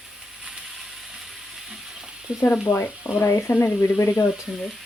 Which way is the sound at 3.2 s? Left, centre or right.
Left.